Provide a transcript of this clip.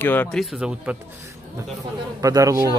Актрису зовут? Под Орлова.